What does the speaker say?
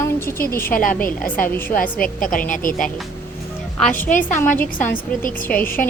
उंचीची दिशा लाभेल असा विश्वास व्यक्त करण्यात येत आहे. आश्रय सामाजिक, सांस्कृतिक, शैक्षणिक.